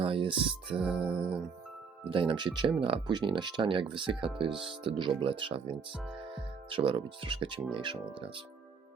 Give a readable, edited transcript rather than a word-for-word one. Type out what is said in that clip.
Jest, wydaje nam się ciemna, a później na ścianie jak wysycha, to jest dużo bledsza, więc trzeba robić troszkę ciemniejszą od razu.